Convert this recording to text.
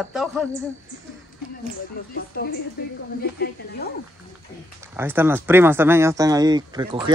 Ahí están las primas también, ya están ahí recogiendo.